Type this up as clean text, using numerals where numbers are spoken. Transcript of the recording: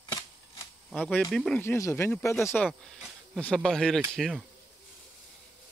A água aí é bem branquinha, vem no pé dessa barreira aqui, ó.